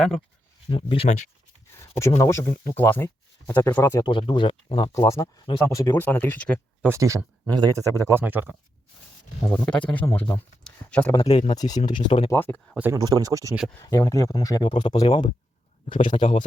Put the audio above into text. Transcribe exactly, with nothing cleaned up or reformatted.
Центру, ну, більш-менш. В общем, ну, на ощупь він, ну, класний. Оця перфорація теж дуже вона класна. Ну і сам по собі руль стане трішечки товстішим. Мені здається, це буде класно і чітко. Вот. Ну, китайці, звісно, можуть, да. Зараз треба наклеїти на ці всі внутрішні сторони пластик. Оцей, ну, двосторонній скотч, точніше. Я його наклеїв, тому що я б його просто позривав би. Якщо б я натягував.